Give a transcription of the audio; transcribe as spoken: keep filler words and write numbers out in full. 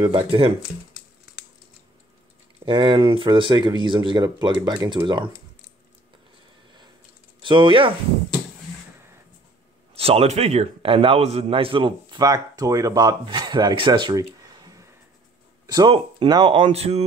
It back to him. And for the sake of ease, I'm just gonna plug it back into his arm. So yeah, solid figure. And that was a nice little factoid about that accessory. So now on to